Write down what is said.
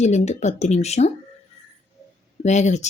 5லேருந்து 10 நிமிஷம் வேக வச்சு.